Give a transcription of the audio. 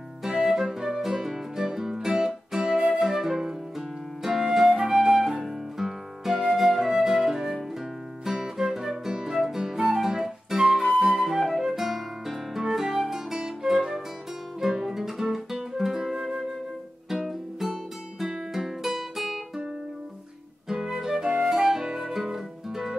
(no speech)